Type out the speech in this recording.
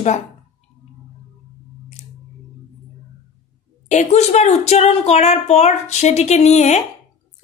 বার। 21 বার উচ্চারণ করার পর সেটিকে নিয়ে।